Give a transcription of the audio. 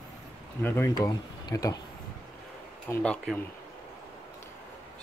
Ang gagawin ko, ito, ang vacuum.